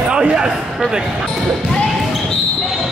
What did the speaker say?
Oh yes! Perfect.